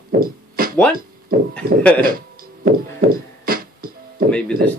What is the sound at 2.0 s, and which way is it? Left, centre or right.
Music, right.